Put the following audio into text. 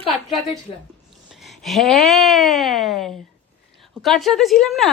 কাটরাতে ছিলাম। হ্যাঁ, কাটরাতে ছিলাম না।